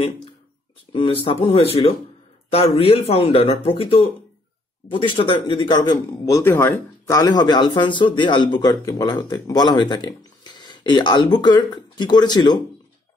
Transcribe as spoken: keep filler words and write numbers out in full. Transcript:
স্থাপন হয়েছিল, তার রিয়েল ফাউন্ডার বা প্রকৃত প্রতিষ্ঠাতা যদি কারোকে বলতে হয়, তাহলে হবে আলফানসো দে আলবুকার্ককে বলা হতে বলা হয়ে থাকে। এই আলবুকার্ক কি করেছিল?